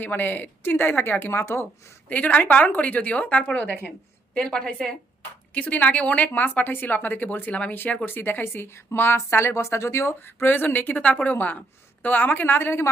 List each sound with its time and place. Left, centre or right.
0.0 s speech: left
2.0 s a woman's voice: left
4.4 s a woman's voice: centre
5.5 s a woman's voice: left
10.5 s a woman's voice: left